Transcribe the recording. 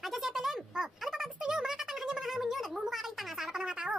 Andiyan si FLM. Oh, ano pa ba gusto nyo? Mga katangahan yung mga hamon nyo. Nagmumukha kayong tanga sa harapan ng mga tao.